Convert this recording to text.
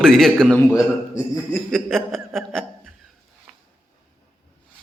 एक नंबर.